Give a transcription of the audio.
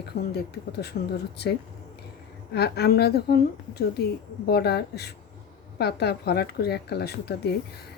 দেখুন দেখতে কত সুন্দর হচ্ছে। আর আমরা যখন যদি বর্ডার পাতা ভরাট করে এক কালার সুতা দিয়ে,